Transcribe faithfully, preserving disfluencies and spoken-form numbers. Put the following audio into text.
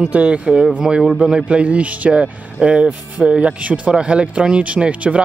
W mojej ulubionej playliście, w jakichś utworach elektronicznych czy w